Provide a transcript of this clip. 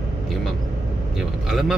Nie mam, nie mam, ale mam.